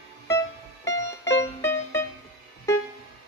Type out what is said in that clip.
(no speech)